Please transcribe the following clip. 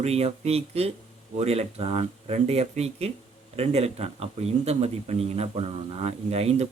ஒரு எஃப்இக்கு ஒரு எலக்ட்ரான், ரெண்டு எஃப்இக்கு ரெண்டு எலக்ட்ரான். அப்போ இந்த மதிப்பை நீங்கள் என்ன பண்ணணும்னா இங்கே 5.